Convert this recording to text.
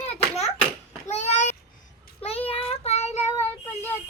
होती ना, मग या पायऱ्यावर पडली होती.